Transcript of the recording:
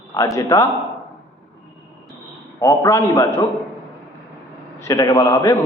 আর যেটা অপ্রাণীবাচক সেটাকে বলা হবে।